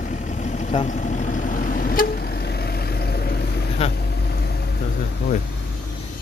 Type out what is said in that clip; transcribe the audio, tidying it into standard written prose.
3。这是各位。